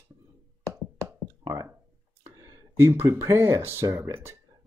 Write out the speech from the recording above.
All right. In PrepareServlet,